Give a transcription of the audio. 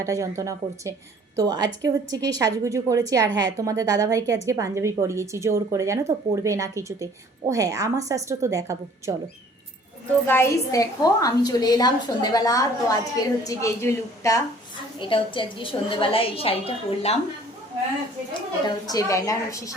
যন্ত্রণা করছে। তো আজকে হচ্ছে কি সাজুগুজু করেছি। আর হ্যাঁ, তোমাদের দাদাভাইকে আজকে পাঞ্জাবি পরিয়েছি জোর করে, জানো তো, পরবে না কিছুতে। ও হ্যাঁ, আমার সাজটা তো দেখাবো, চলো। তো গাইস দেখো, আমি চলে এলাম সন্ধেবেলা। তো আজকের হচ্ছে কি এই যে লুকটা, এটা হচ্ছে আজকে সন্ধেবেলা এই শাড়িটা পরলাম, এটা হচ্ছে বেনারসি।